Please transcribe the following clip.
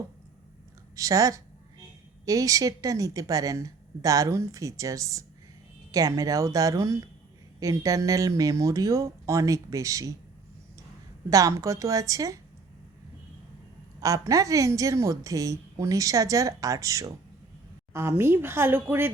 Sir, এই সেটটা নিতে পারেন, দারুণ ফিচার্স, ক্যামেরাও দারুণ, ইন্টারনাল মেমোরিও অনেক বেশি। দাম কত আছে? আপনার রেঞ্জের মধ্যেই, 19,800। আমি ভালো করে।